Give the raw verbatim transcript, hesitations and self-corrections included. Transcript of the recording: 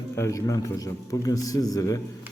Ercüment Hocam. Bugün sizlere